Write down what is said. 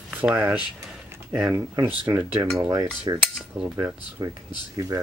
Flash, and I'm just going to dim the lights here just a little bit so we can see better.